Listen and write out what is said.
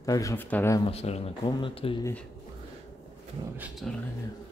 Также вторая массажная комната здесь, по правой стороне.